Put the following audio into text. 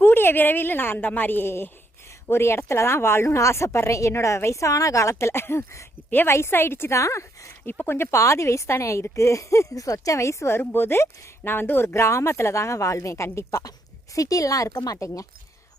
கூடிய விரைவில் நான் அந்த மாதிரி ஒரு இடத்துல தான் வாழணும்னு ஆசைப்பட்றேன் என்னோடய வயசான காலத்தில். இப்போயே வயசாயிடுச்சு தான், இப்போ கொஞ்சம் பாதி வயசு தானே இருக்குது. சொச்ச வயசு வரும்போது நான் வந்து ஒரு கிராமத்தில் தாங்க வாழ்வேன் கண்டிப்பாக. சிட்டிலலாம் இருக்க மாட்டேங்க.